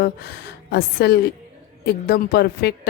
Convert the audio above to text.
अस्सल एकदम परफेक्ट.